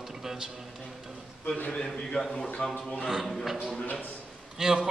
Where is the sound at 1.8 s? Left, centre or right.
Centre.